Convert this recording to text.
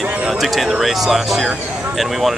Dictated the race last year, and we wanted